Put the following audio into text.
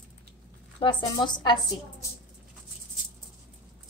Lo hacemos así.